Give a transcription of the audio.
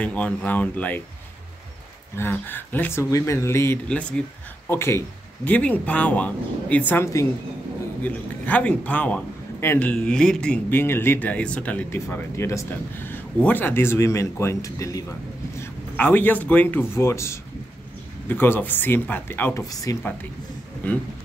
On round like, let's women lead, let's give. Okay, giving power is something, having power and leading, being a leader is totally different. You understand? What are these women going to deliver? Are we just going to vote because of sympathy, out of sympathy?